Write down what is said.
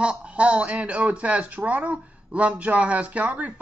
Hall and Oates has Toronto. Lumpjaw has Calgary.